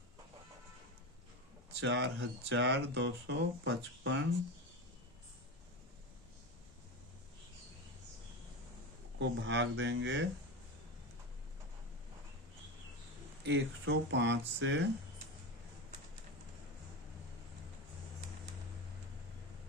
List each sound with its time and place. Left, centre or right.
1.8 s speech: right
9.2 s speech: right
13.4 s speech: right